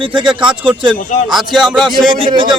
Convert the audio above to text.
থেকে কাজ করছেন। আজকে আমরা সেই দিক থেকে।